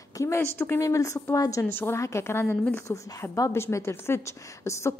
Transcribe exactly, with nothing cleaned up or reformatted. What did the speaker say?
كيما شفتوا كيما يملسوا الطواجن شغل هكاك رانا نملسوا في الحبة باش ما ترفدش السكر.